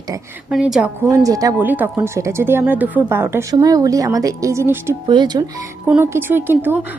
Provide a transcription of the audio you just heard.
মানে যখন যেটা বলি তখন সেটা। যদি আমরা দুপুর 12টার সময় বলি আমাদের এই জিনিসটি প্রয়োজন, কোনো কিছুই কিন্তু।